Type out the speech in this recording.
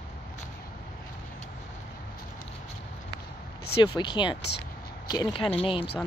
See if we can't get any kind of names on